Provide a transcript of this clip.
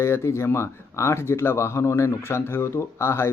હતી, જેમાં 8 જેટલા વાહનોને નુકસાન થયું હતું. આ હાઈવે.